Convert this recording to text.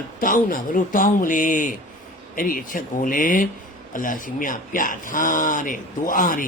တောင်းတာဘယ်လိုတောင်းမလဲအဲ့ဒီအချက်ကိုလည်းအလ္လာဟ်ရှင်မြတ်ပြထားတဲ့ဒူအာတွေ။